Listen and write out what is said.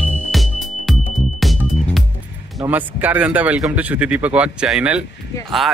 नमस्कार जनता, welcome to Shruti Deepak Wagh channel. आज.